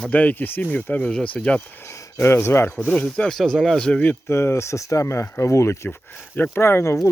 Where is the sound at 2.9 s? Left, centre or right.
Centre.